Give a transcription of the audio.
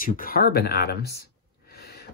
Two carbon atoms.